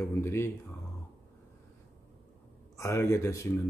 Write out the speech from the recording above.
여러분들이 알게 될 수 있는.